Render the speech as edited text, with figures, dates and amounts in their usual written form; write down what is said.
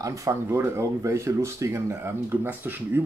Anfangen würde, irgendwelche lustigen gymnastischen Übungen.